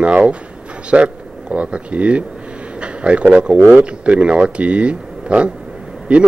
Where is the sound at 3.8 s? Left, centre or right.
Right.